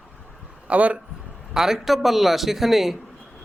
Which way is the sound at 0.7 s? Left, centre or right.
Right.